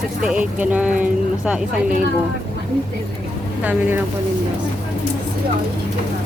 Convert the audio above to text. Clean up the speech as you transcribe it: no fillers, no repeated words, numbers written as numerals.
68, ganun. Nasa 1,000. Dami nilang paninda.